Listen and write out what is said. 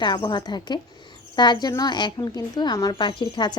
আবহাওয়া থাকে। তার জন্য এখন কিন্তু আমার পাখির খাঁচা।